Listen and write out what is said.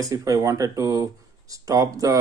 If I wanted to stop the